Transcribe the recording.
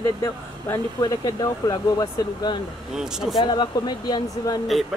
Bandikuwerekeddewo okulaga obwa sseruganda, naddala ba comedians banno.